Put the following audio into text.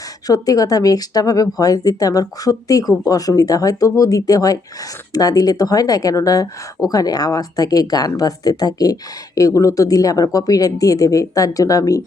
সত্যি কথা, আমি এক্সট্রাভাবে ভয়েস দিতে আমার সত্যিই খুব অসুবিধা হয়, তবুও দিতে হয়, না দিলে তো হয় না, কেননা ওখানে আওয়াজ থাকে, গান বাজতে থাকে, এগুলো তো দিলে আবার কপিরাইট দিয়ে দেবে, তার জন্য আমি।